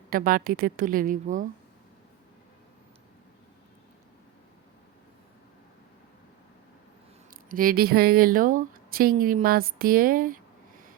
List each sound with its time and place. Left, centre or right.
0.1 s speech: right
7.3 s speech: right